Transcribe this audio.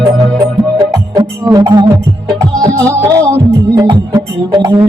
আমি।